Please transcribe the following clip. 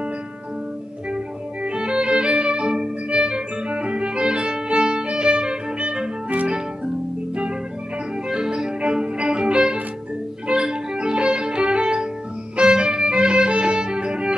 (no speech)